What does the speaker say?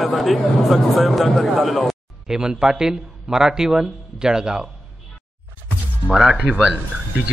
संयम त्या ठिकाणी झालेलो आहोत. Hemant Patil, Marathi one, Jalgaon. Marathi one.